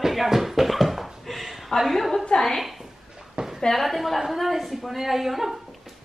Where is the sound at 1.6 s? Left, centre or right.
Centre.